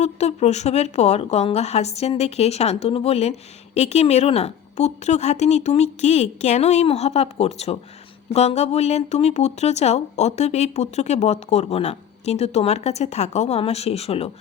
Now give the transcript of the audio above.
প্রসবের পর গঙ্গা হাসছেন দেখে শান্তনু বললেন, একে মেরো না, পুত্রঘাতিনী তুমি কে? কেন এই মহাপাপ করছো? গঙ্গা বললেন, তুমি পুত্র চাও, অতএব এই পুত্রকে বধ করব না, কিন্তু তোমার কাছে থাকাও আমার শেষ হলো।